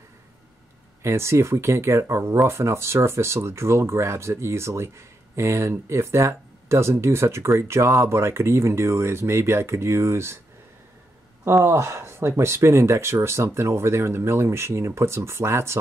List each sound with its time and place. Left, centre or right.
1.0 s speech: right
11.4 s speech: right